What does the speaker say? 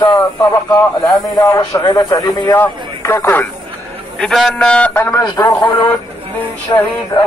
الطبقة العاملة والشغيلة التعليمية ككل. إذا المجد والخلود لشهيد.